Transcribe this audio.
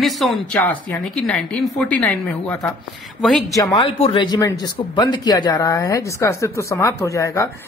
1949 यानी कि 1949 में हुआ था। वहीं जमालपुर रेजिमेंट जिसको बंद किया जा रहा है, जिसका अस्तित्व समाप्त हो जाएगा,